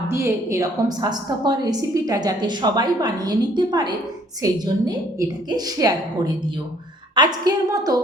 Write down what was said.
দিয়ে এরকম স্বাস্থ্যকর রেসিপিটা যাতে সবাই বানিয়ে নিতে পারে সেই জন্যে এটাকে শেয়ার করে দিও। আজকের মতো।